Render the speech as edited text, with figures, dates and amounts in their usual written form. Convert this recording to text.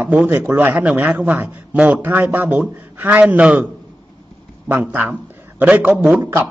4 thể của loài HN12 không phải. 1, 2, 3, 4, 2N bằng 8. Ở đây có 4 cặp.